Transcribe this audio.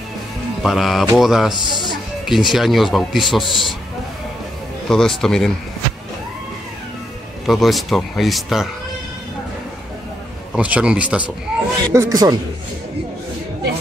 Para bodas, 15 años, bautizos. Todo esto, miren. Todo esto, ahí está. Vamos a echar un vistazo. ¿Es qué son?